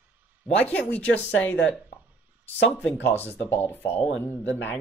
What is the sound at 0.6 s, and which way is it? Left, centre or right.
A woman's voice, left.